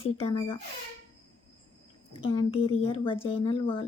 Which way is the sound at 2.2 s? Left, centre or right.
Centre.